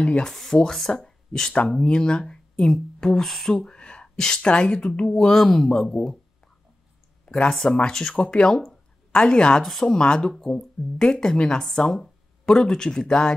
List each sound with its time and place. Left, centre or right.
0.0 s a woman's voice: left
0.3 s speech: centre
3.2 s speech: centre
7.2 s a woman's voice: centre
9.7 s speech: centre